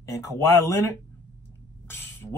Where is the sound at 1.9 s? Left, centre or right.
Left.